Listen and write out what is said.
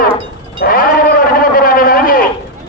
4 అడుగుల దూరాన్ని లాగి.